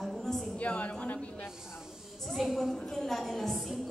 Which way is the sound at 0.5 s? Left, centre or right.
Left.